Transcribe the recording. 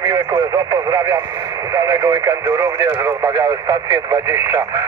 Miłe QSO, pozdrawiam, udanego weekendu również, rozmawiałem stację 20.